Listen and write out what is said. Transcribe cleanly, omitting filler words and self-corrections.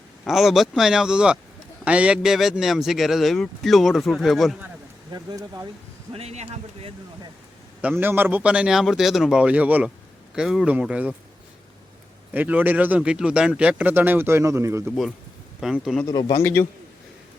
હાલો, બસમાં એને આવતો તો અહીંયા એક બે વેચ ને એમ શીખે તો એટલું મોટું છૂટ હોય, બોલ. મને નહીં સાંભળતું એદુનો હે. તમને મારા પપ્પાને નહીં સાંભળતું એદુનું બાવળ છે, બોલો. કેવડું મોટું તો એટલું અડી રહ્યું ને કેટલું તાણ ટ્રેક્ટર તણાવ્યું તોય નહોતું નીકળતું, બોલો. ભાંગતું નહોતું તો ભાંગી ગયું.